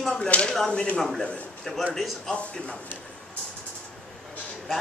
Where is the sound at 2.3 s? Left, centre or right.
Left.